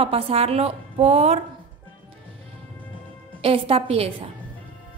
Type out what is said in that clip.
A pasarlo por esta pieza.